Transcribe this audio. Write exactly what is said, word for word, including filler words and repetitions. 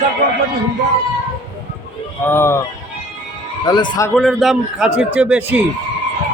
ও, তাহলে ছাগলের দাম খাসির চেয়ে বেশি।